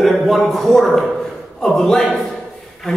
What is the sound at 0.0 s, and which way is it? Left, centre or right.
A man's voice, centre.